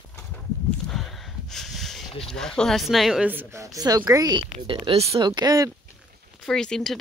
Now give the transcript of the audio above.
Last night was so great. It was so good. Freezing to